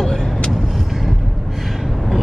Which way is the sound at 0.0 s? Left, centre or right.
Centre.